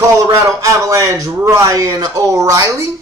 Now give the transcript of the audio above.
Colorado Avalanche, Ryan O'Reilly.